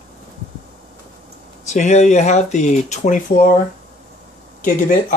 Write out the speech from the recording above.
So here you have the 24 gigabit